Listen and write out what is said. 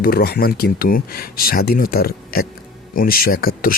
রহমান কিন্তু স্বাধীনতার 1971।